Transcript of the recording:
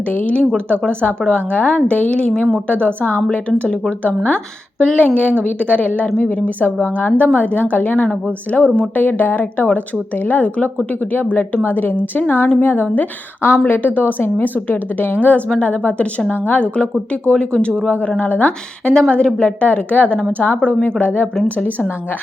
டெய்லியும் கொடுத்தா கூட சாப்பிடுவாங்க. டெய்லியுமே முட்டை தோசை ஆம்லேட்டுன்னு சொல்லி கொடுத்தோம்னா பிள்ளைங்க, எங்கள் வீட்டுக்காரர் எல்லாருமே விரும்பி சாப்பிடுவாங்க. அந்த மாதிரி தான் கல்யாணம் ஆன புதுசில் ஒரு முட்டையை டேரெக்டாக உடச்சி ஊற்றையில் அதுக்குள்ளே குட்டி குட்டியாக ப்ளட்டு மாதிரி இருந்துச்சு. நானுமே அதை வந்து ஆம்லேட்டு தோசையுமே சுட்டு எடுத்துட்டேன். எங்கள் ஹஸ்பண்ட் அதை பார்த்துட்டு சொன்னாங்க, அதுக்குள்ளே குட்டி கோழி குஞ்சு உருவாகிறனால தான் இந்த மாதிரி ப்ளட்டாக இருக்குது, அதை நம்ம சாப்பிடவுமே கூடாது அப்படின்னு சொல்லி சொன்னாங்க.